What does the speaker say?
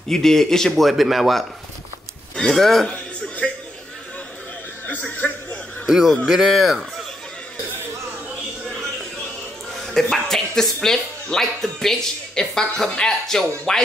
You dig? It's your boy, Big Man Wop. Nigga. We gonna get it out. If I take the split, like the bitch. If I come at your wife.